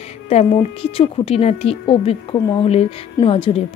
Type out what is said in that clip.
তেমন কিছু খুঁটিনাটি অভিজ্ঞ মহলের নজরে।